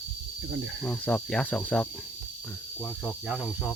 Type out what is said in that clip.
เดี๋ยวก่อนเดี๋ยว กว้างศอกยาว2 ศอก กว้างศอกยาว2 ศอก